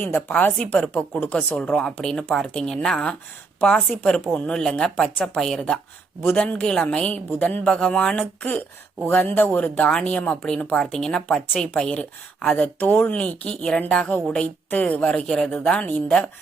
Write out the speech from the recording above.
இந்த பாசிப்பருப்பை கொடுக்க சொல்கிறோம் அப்படின்னு பார்த்தீங்கன்னா, பாசிப்பருப்பு ஒன்றும் இல்லைங்க, பச்சை பயிறு தான். புதன்கிழமை புதன் பகவானுக்கு உகந்த ஒரு தானியம் அப்படின்னு பார்த்தீங்கன்னா பச்சை பயிறு. அதை தோல் நீக்கி இரண்டாக உடைத்து வருகிறது தான் இந்த